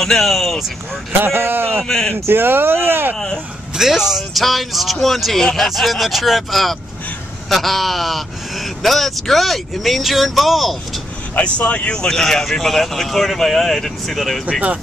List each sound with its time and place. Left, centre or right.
0.0 s speech: centre
1.2 s speech: right
3.7 s speech: centre
5.4 s speech: centre
5.7 s speech: centre
11.3 s speech: left; by 14.4 s centre